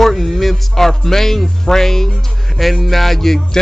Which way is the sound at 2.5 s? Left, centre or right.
Centre.